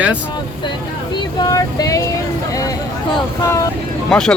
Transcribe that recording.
Yes. Fever, pain, cough. মাশাআল্লাহ।